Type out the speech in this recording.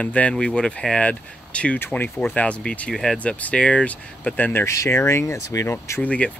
And then we would have had two 24,000 BTU heads upstairs, but then they're sharing, so we don't truly get